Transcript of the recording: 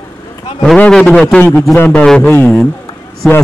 Xogaagoo dhibaatooyinka jiraan baa waxay yihiin.